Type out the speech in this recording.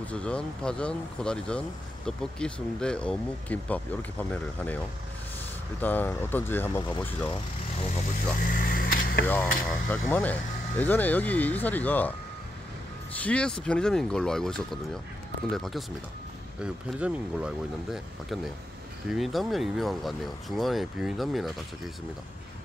부추전, 파전, 코다리전, 떡볶이, 순대, 어묵, 김밥 이렇게 판매를 하네요. 일단 어떤지 한번 가보시죠. 한번 가봅시다. 이야, 깔끔하네. 예전에 여기 이 자리가 CS 편의점인 걸로 알고 있었거든요. 근데 바뀌었습니다. 여기 편의점인 걸로 알고 있는데 바뀌었네요. 비빔당면이 유명한 것 같네요. 중앙에 비빔당면이 딱 적혀 있습니다.